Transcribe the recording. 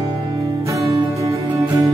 (no speech)